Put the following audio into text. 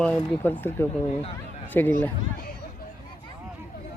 எப்படி படுத்துருக்கு பாருங்க செடியில்.